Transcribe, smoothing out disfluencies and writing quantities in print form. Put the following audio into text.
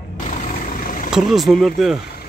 Кыргыз номерде.